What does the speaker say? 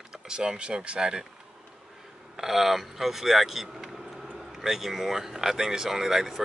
So I'm so excited. Hopefully I keep making more. I think it's only like the first.